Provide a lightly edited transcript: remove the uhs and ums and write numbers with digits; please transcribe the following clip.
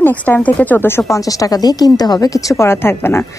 Next time থেকে 1450 টাকা দিয়ে কিনতে হবে, কিছু করার থাকবে না।